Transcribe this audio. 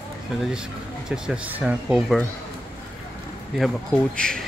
So that is just cover. They have a coach.